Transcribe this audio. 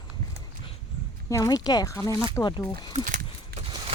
ยังไม่แก่ค่ะแม่มาตรวจดู